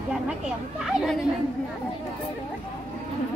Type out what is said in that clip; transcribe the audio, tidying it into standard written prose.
Giờ nó kèo.